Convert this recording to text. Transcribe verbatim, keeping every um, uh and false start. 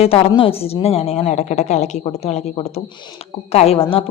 തുറന്ന് വെച്ചിട്ടുണ്ട്. ഞാനിങ്ങനെ ഇടയ്ക്കിടയ്ക്ക് ഇളക്കി കൊടുത്തു ഇളക്കി കൊടുത്തു കുക്കായി വന്നു. അപ്പോൾ.